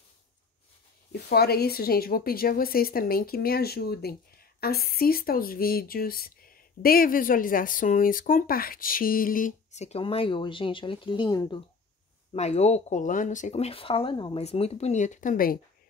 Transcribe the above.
E fora isso, gente, vou pedir a vocês também que me ajudem. Assista aos vídeos, dê visualizações, compartilhe. Esse aqui é um maiô, gente, olha que lindo. Maiô, colã, não sei como é que fala não, mas muito bonito também.